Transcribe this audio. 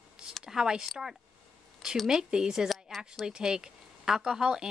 How I start to make these is I actually take alcohol.